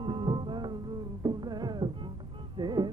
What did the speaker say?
పలుకులకు.